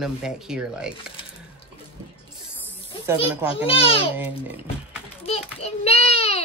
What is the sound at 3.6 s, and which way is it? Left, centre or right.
Speech, centre.